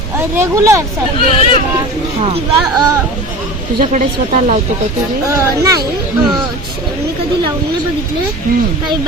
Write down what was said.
Regular किंवा तुझ्याकडे स्वतः लावतो का तू हे? नाही, मी कधी लावून नाही बघितले. काही.